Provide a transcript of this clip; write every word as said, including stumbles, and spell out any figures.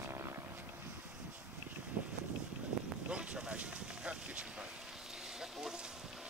Goed zo, meisje. Het is gebeurd. Lekker hoor.